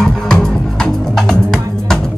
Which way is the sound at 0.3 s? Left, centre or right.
Centre.